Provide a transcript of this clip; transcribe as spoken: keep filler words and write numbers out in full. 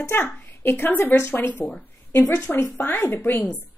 It comes in verse twenty-four. In verse twenty-five, it brings